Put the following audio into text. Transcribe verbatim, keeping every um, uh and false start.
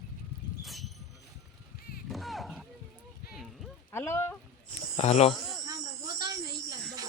હાલો. હાલો.